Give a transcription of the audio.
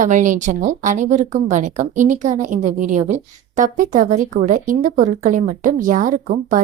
தமிழ் நெஞ்சங்கள் அனைவருக்கும் வணக்கம். இன்னைக்கான இந்த வீடியோவில் தப்பி தவறி கூட இந்த பொருட்களை மட்டும் யாருக்கும்